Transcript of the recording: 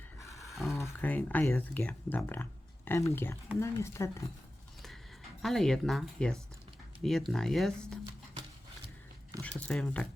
Ok, a jest G, dobra. MG, no niestety. Ale jedna jest. Jedna jest. Muszę sobie ją tak.